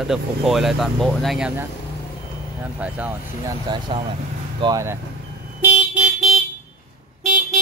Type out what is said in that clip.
Được phục hồi lại toàn bộ nha anh em nhé. Xi nhan phải sau, xi nhan trái sau này, còi này.